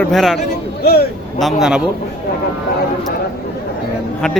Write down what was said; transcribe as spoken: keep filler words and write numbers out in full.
ভেড়ার দাম জানাবো। হাড্ডি।